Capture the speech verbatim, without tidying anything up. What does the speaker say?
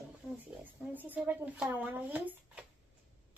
Let me see this. Let me see if I can find one of these.